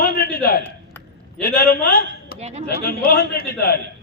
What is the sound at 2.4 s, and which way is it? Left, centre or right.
Speech, right.